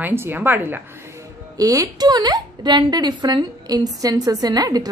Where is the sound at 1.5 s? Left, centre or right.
Right.